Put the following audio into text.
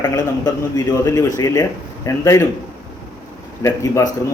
നമുക്കതൊന്നും വിരോധമില്ല, വിഷയമില്ല. എന്തായാലും ലക്കി ഭാസ്കർ എന്ന്.